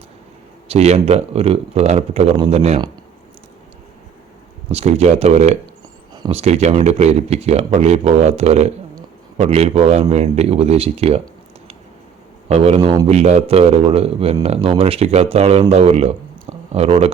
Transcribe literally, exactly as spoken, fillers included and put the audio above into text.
ചെയ്യേണ്ട ഒരു പ്രധാനപ്പെട്ട കർമ്മം തന്നെയാണ്. നമസ്കരിക്കാത്തവരെ നമസ്കരിക്കാൻ വേണ്ടി പ്രേരിപ്പിക്കുക, പള്ളിയിൽ പോകാത്തവരെ പള്ളിയിൽ പോകാൻ വേണ്ടി ഉപദേശിക്കുക. അതുപോലെ നോമ്പില്ലാത്തവരോട്, പിന്നെ നോമ്പനുഷ്ഠിക്കാത്ത ആളുകളുണ്ടാവുമല്ലോ, അവരോടൊക്കെ.